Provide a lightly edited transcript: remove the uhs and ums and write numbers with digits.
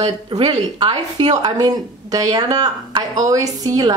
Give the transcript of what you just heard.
But really, I feel, I mean, Diana, I always see